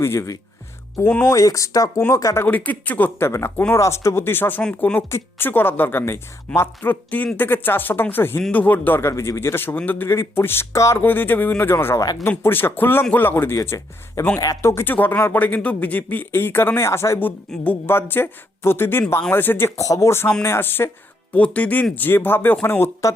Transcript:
BJP. কোনো extra কোনো category কিচ্ছু করতে হবে না, কোনো রাষ্ট্রপতি শাসন কোনো কিচ্ছু করার দরকার নেই। মাত্র 3 থেকে 4% হিন্দু ভোট দরকার বিজেপি, যেটা শুভেন্দু অধিকারী পরিষ্কার করে দিয়েছে বিভিন্ন জনসভা, একদম পরিষ্কার খুল্লাম খোল্লা করে দিয়েছে। এবং এত কিছু ঘটনার পরে কিন্তু বিজেপি এই কারণেই আশায় বুক বাঁধছে। প্রতিদিন বাংলাদেশের যে খবর সামনে আসছে, প্রতিদিন যেভাবে ওখানে অত্যাচার।